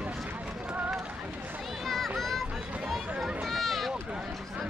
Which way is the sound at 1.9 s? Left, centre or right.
Centre.